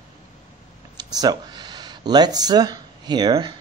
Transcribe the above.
So let's here.